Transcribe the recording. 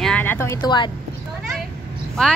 Yan, atong ituwad.